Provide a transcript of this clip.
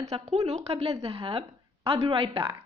تقولوا قبل الذهاب I'll be right back.